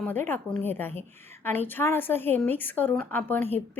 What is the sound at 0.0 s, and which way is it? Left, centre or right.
A woman's voice, centre.